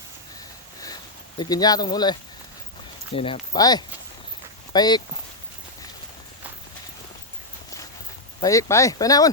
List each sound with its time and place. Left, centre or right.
1.4 s speech: centre
3.2 s speech: left
8.4 s speech: centre